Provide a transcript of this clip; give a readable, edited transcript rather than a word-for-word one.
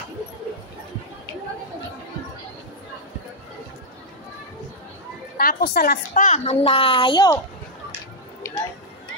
Tapos sa Laspa, ang layo.